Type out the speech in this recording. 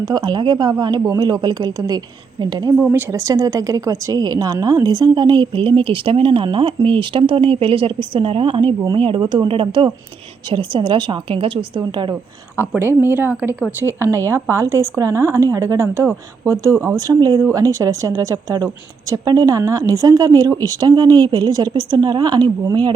అలాగే బాబా అని భూమి లోపలికి వెళ్తుంది. వెంటనే భూమి శరశ్చంద్ర దగ్గరికి వచ్చి, నాన్న నిజంగానే ఈ పెళ్లి మీకు ఇష్టమేనా నాన్న, మీ ఇష్టంతోనే ఈ పెళ్లి జరిపిస్తున్నారా అని భూమి అడుగుతూ ఉండడంతో శరశ్చంద్ర షాకింగ్గా చూస్తూ ఉంటాడు. అప్పుడే మీరా అక్కడికి వచ్చి, అన్నయ్య పాలు తీసుకురానా అని అడగడంతో వద్దు అవసరం లేదు అని శరశ్చంద్ర చెప్తాడు. చెప్పండి నాన్న, నిజంగా మీరు ఇష్టంగానే ఈ పెళ్లి జరిపిస్తున్నారా అని భూమి.